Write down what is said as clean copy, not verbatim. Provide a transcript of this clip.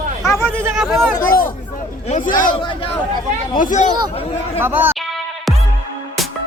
কাপড় দিছে, কাপড়। বাবা।